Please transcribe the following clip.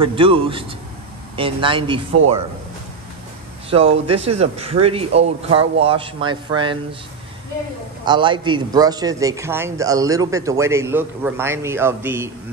Produced in 94. So this is a pretty old car wash, my friends. I like these brushes. They kind of, a little bit, the way they look, remind me of the